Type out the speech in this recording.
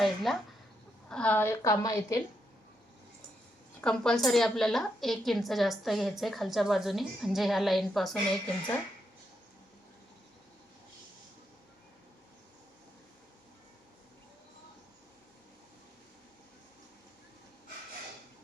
साईजला कामं येतील. कंपल्सरी आपल्याला 1 इंच जास्त घ्यायचं आहे खालच्या बाजूने, म्हणजे ह्या लाईनपासून 1 इंच.